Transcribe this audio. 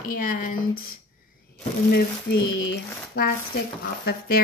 And remove the plastic off of there.